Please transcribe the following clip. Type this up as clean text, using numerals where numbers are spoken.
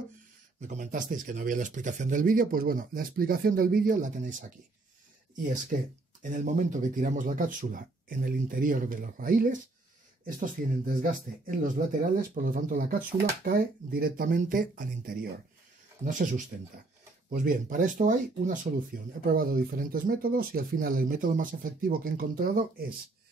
Me comentasteis que no había la explicación del vídeo, pues bueno, la explicación del vídeo la tenéis aquí. Y es que en el momento que tiramos la cápsula en el interior de los raíles, estos tienen desgaste en los laterales, por lo tanto la cápsula cae directamente al interior, no se sustenta. Pues bien, para esto hay una solución. He probado diferentes métodos y al final el método más efectivo que he encontrado es